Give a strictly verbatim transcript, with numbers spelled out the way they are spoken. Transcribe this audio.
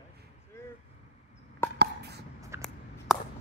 Serve.